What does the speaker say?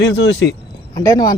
Reels చూసి. అంటే నువ్వు.